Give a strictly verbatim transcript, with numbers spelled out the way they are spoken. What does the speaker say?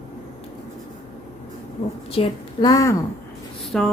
หกเจ็ดล่าง